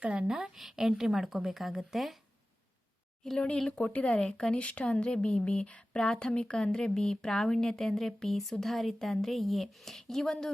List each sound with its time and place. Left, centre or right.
0.0 s a woman's voice: right
0.3 s a woman's voice: centre
3.2 s speech: centre
3.7 s speech: left; by 10.5 s centre